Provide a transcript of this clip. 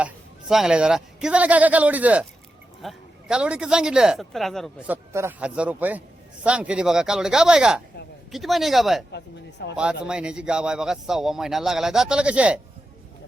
चांगलं आहे जरा. किती झालं काका कालवडीचं? कालवडी किती सांगितलं? 70,000 रुपये. 70,000 रुपये सांगते ती बघा. कालवडी गाब आहे का? किती महिने गाब आहे? 5 महिने, सव्वा. 5 महिन्याची गाब आहे बघा. सहावा महिना लागला. दाताला कशी आहे?